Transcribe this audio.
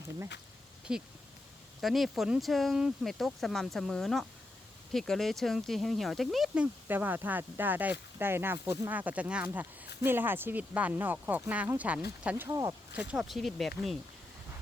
เห็นไหมพริก ตอนนี้ฝนเชิงไม่ตกสม่ำเสมอเนาะ พริกก็เลยเชิงจีเหี่ยวๆจักนิดนึง แต่ว่าถ้าได้น้ำฝนมาก็จะงามค่ะ นี่แหละค่ะชีวิตบ้านนอกคอกนาของฉัน ฉันชอบชีวิตแบบนี้